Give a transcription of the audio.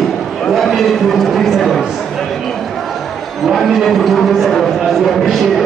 1 minute 53 seconds. 1 minute 53 seconds as we appreciate.